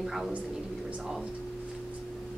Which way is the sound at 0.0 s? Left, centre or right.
Centre.